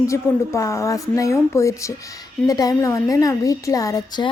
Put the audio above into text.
இஞ்சி பூண்டு வாசனையும் போயிடுச்சு. இந்த டைமில் வந்து நான் வீட்டில் அரைச்ச